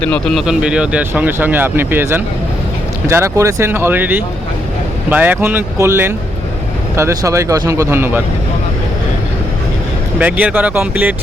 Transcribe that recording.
নতুন নতুন ভিডিও দেওয়ার সঙ্গে সঙ্গে আপনি পেয়ে যান। যারা করেছেন অলরেডি বা এখন করলেন, তাদের সবাইকে অসংখ্য ধন্যবাদ। ব্যাক গিয়ার করা কমপ্লিট।